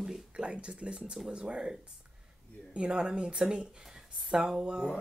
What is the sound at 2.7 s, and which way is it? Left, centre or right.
Speech, centre.